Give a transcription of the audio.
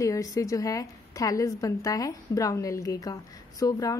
Layer से जो है थैलस बनता है ब्राउन एल्गे का। So brown